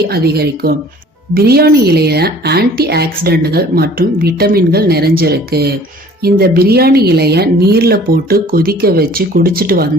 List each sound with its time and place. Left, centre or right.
0.1 s a woman's voice: right